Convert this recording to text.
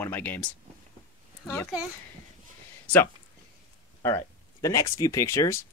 One of my games. Yep. Okay. So, all right. The next few pictures.